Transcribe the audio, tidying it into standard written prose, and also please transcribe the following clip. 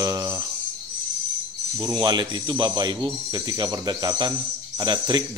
Burung walet itu Bapak Ibu ketika berdekatan ada trik.